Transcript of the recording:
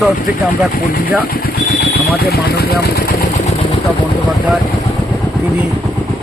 তরফ থেকে আমরা কর্মীরা, আমাদের মাননীয় মুখ্যমন্ত্রী মমতা বন্দ্যোপাধ্যায় তিনি